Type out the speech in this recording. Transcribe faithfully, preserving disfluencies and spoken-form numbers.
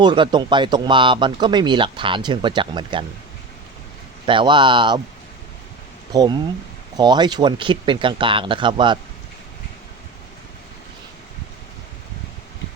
พูดกันตรงไปตรงมามันก็ไม่มีหลักฐานเชิงประจักษ์เหมือนกัน แต่ว่า ผมขอให้ชวนคิดเป็นกลางๆนะครับว่า